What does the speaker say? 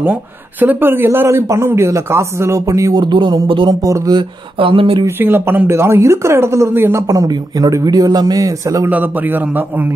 சில பேருக்கு எல்லாராலையும் பண்ண முடியாதுல்ல, காசு செலவு பண்ணி ஒரு தூரம் ரொம்ப தூரம் போகிறது அந்த மாதிரி விஷயங்கள்லாம் பண்ண முடியாது. ஆனால் இருக்கிற இடத்துல இருந்து என்ன பண்ண முடியும்? என்னோட வீடியோ எல்லாமே செலவில்லாத பரிகாரம் தான்.